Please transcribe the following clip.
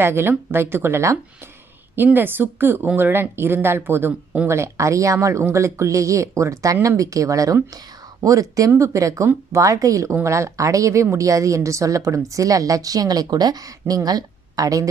பேக்கிலும் வைத்துக் கொள்ளலாம். இந்த சுக்கு உங்களுடன் இருந்தால் போதும், உங்களை அறியாமல் உங்களுக்குள்ளேயே ஒரு தன்னம்பிக்கை வளரும், ஒரு தெம்பு பிறக்கும். வாழ்க்கையில் உங்களால் அடையவே முடியாது என்று சொல்லப்படும் சில லட்சியங்களை கூட நீங்கள் அடைந்து.